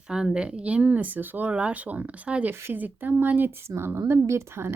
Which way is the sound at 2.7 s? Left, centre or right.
Right.